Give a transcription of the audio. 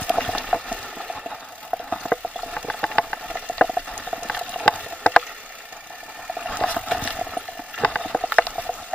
(no speech)